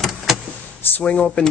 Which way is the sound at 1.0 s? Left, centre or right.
Left.